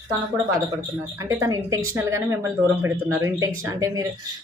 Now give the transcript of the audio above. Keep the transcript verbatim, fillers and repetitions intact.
తను కూడా బాధపడుతున్నారు. అంటే తను ఇంటెన్షనల్గానే మిమ్మల్ని దూరం పెడుతున్నారు. ఇంటెన్షన్ అంటే మీరు.